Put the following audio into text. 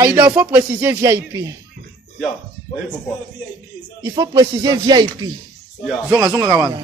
Il faut préciser VIP. Il faut préciser VIP. Zonga zonga wana.